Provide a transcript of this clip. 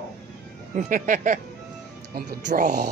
On the draw.